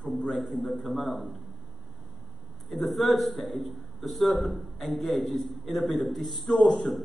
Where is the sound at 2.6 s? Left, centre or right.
Centre.